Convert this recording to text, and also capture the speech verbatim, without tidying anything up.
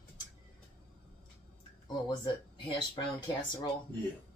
What was it? Hash brown casserole? Yeah.